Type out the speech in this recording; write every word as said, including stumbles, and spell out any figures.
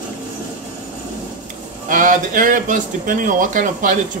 Uh, the Airbus, depending on what kind of pilot you